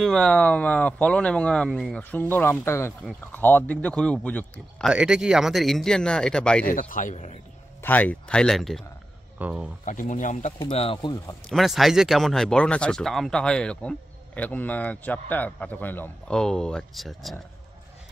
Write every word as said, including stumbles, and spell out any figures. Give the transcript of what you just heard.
আহ, ফলন এবং উম, সুন্দর আমটা খাওয়ার দিক দিয়ে খুবই উপযুক্ত। আর এটা কি আমাদের ইন্ডিয়ান না এটা বাইরে? এটা থাই ভ্যারাইটি। থাই, থাইল্যান্ডের। ও, কাটিমণি আমটা খুব আহ, খুবই ভালো। মানে সাইজে কেমন হয়, বড় না ছোট? সাইজটা আমটা হয় এরকম এরকম আহ, চ্যাপটা, এতখানি লম্বা। ও আচ্ছা আচ্ছা।